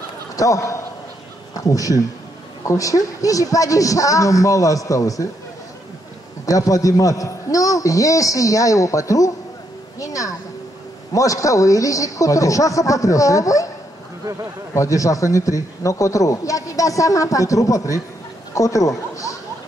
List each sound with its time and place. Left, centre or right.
0.4 s a man's voice: left
6.4 s speech: left
14.7 s speech: left